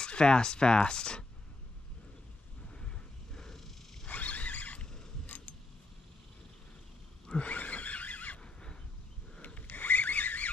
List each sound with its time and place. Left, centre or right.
0.0 s speech: left
2.7 s a sound: centre
4.1 s a sound: left
5.2 s mechanisms: left
7.2 s neigh: left
8.4 s neigh: left
9.4 s rub: left